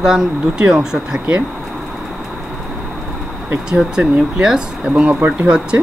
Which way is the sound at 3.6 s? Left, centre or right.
Centre.